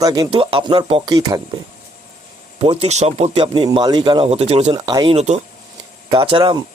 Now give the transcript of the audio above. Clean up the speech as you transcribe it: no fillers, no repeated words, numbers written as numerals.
কিন্তু আপনার পক্ষেই থাকবে। পৈতৃক সম্পত্তি আপনি মালিকানা হতে চলেছেন আইনত। তাছাড়া।